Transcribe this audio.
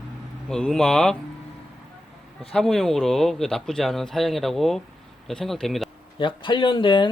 뭐 음악, 사무용으로 나쁘지 않은 사양이라고 생각됩니다. 약 8년 된.